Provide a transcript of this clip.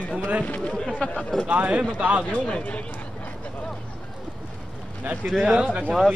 घूम रहे। कहाँ है? मैं कहाँ आ गया हूँ मैं? मैच खेलने आया हूँ, सिलेक्शन।